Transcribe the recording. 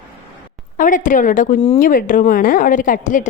അവിടെ എത്രയേ ഉള്ളൂ കേട്ടോ, കുഞ്ഞു ബെഡ്റൂമാണ്. അവിടെ ഒരു കട്ടിലിട്ട്.